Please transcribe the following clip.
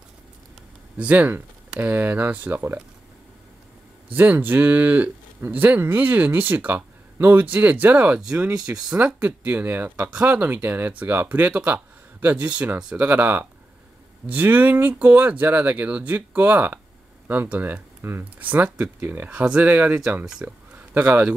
全、何種だこれ。全22種か。のうちで、ジャラは12種、スナックっていうね、なんかカードみたいなやつが、プレートか、が10種なんですよ。だから、12個はジャラだけど、10個は、なんとね、うん、スナックっていうね、外れが出ちゃうんですよ。だから、